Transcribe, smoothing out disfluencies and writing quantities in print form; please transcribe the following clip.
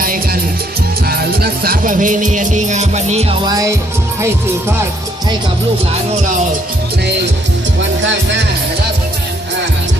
กัน รักษาประเพณีอันดีงามวันนี้เอาไว้ให้สืบทอดให้กับลูกหลานของเราในวันข้างหน้านะครับ